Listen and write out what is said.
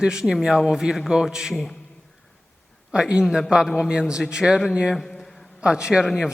Gdyż nie miało wilgoci. A inne padło między ciernie, a ciernie.